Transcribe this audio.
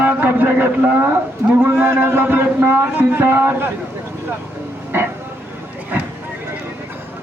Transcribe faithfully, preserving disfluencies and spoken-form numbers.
कब्जा घेतला, निघून जाण्याचा प्रयत्न. तिथं.